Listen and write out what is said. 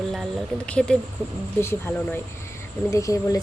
লাল লাল, কিন্তু খেতে খুব বেশি ভালো নয়। আমি দেখেই বলেছি।